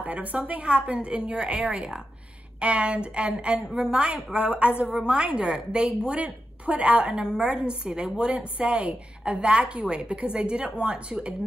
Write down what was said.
That if something happened in your area, and as a reminder, they wouldn't put out an emergency. They wouldn't say evacuate because they didn't want to